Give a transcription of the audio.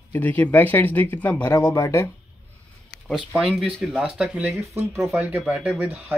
ये देखिए back side से देखिए कितना भरा हुआ बैट है और स्पाइन भी इसकी लास्ट तक मिलेगी। फुल प्रोफाइल के बैट है विद।